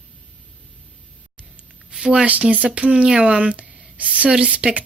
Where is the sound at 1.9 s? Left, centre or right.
Right.